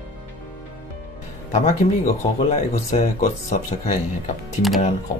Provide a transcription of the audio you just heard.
ຖ້າມັກຄລິບນີ້ກໍຂໍກົດໄລ ກົດແຊ ກົດ Subscribe ໃຫ້ກັບທີມງານຂອງ